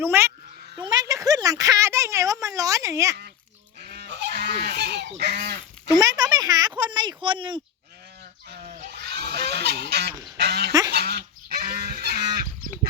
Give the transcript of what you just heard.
ลุงแม็ก ลุงแม็กจะขึ้นหลังคาได้ไงว่ามันร้อนอย่างเงี้ย ลุงแม็กต้องไปหาคนมาอีกคนนึง ฮะ